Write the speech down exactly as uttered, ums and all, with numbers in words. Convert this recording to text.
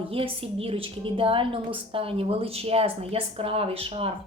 Є всі бірочки в ідеальному стані, величезний, яскравий шарф.